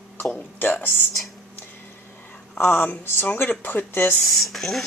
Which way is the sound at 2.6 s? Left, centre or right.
Left.